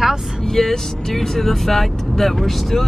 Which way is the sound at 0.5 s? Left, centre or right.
Centre.